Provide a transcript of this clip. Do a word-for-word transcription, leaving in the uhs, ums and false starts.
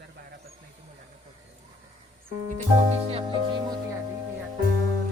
हजार बारापासून इथे मुलांना कोचिंग देतो. इथे छोटीशी आपली जिम होती आधी, ही आता.